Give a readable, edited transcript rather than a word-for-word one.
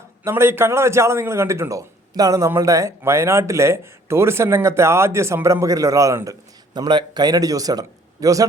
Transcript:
നമ്മുടെ ഈ കണ്ണട വെച്ച ആളെ നിങ്ങൾ കണ്ടിട്ടുണ്ടോ? ഇതാണ് നമ്മളുടെ വയനാട്ടിലെ ടൂറിസം രംഗത്തെ ആദ്യ സംരംഭകരിൽ ഒരാളുണ്ട്, നമ്മുടെ കൈനടി ജോസേട്ടൻ.